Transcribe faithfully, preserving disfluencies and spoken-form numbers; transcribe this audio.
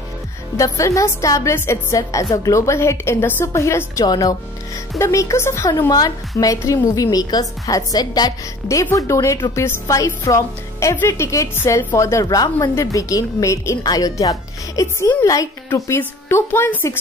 The film has established itself as a global hit in the superheroes genre. The makers of Hanuman, Mythri Movie Makers, had said that they would donate rupees five from every ticket sale for the Ram Mandir being made in Ayodhya. It seemed like rupees two point six.